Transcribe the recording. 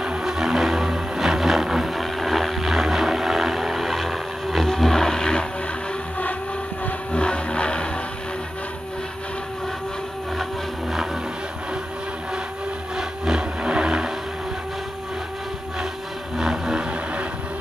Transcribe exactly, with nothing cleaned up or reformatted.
(no speech)